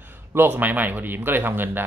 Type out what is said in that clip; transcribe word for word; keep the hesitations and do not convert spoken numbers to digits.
โลกสมัยใหม่พอดีมันก็เลยทำเงินได้